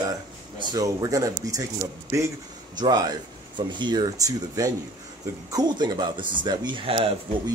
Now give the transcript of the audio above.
So we're gonna be taking a big drive from here to the venue. The cool thing about this is that we have what we